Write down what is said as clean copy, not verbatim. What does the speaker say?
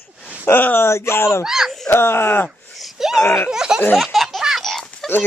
Oh, I got him. Look.